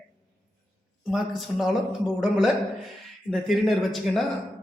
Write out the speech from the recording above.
வாக்கு சொன்னாலும் நம்ம உடம்புல இந்த திருநீர் வச்சுக்கின்னா.